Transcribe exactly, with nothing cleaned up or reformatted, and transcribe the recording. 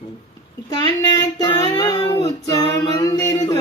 કાના તારા ઊંચા મંદિર.